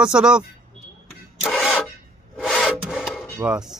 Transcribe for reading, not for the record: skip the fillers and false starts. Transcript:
سلف بس.